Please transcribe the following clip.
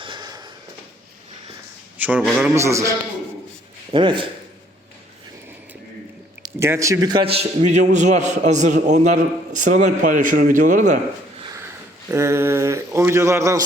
Çorbalarımız hazır. Evet. Gerçi birkaç videomuz var hazır. Onlar sıradan paylaşıyorum videoları da. O videolardan.